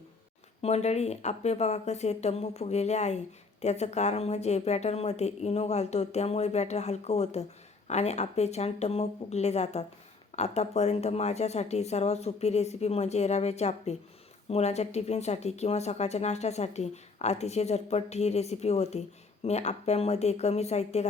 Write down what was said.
मंडळी, आप्पे बघा कसे टम्म फुगलेले आहे. त्याचं कारण म्हणजे बॅटरमध्ये इनो घालतो, त्यामुळे बॅटर हलकं होतं आणि आप्पे छान टम्म फुगले जातात. आतापर्यंत माझ्यासाठी सर्वात सोपी रेसिपी म्हणजे रव्याचे आप्पे. मुलांच्या टिफिनसाठी किंवा सकाळच्या नाश्त्यासाठी अतिशय झटपट ही रेसिपी होते. मी आप्प्यांमध्ये कमी साहित्य.